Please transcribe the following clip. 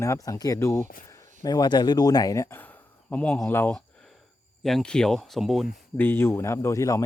นะครับ สังเกตดู ไม่ว่าจะฤดูไหนเนี่ย มะม่วงของเรา ยังเขียวสมบูรณ์ดีอยู่นะครับ โดยที่เราไม่